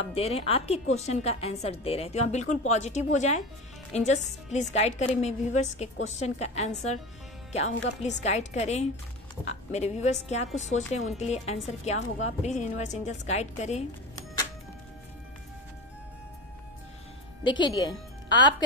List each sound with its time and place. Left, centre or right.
0.1 s a woman's voice: left
8.0 s a woman's voice: left
17.4 s a woman's voice: centre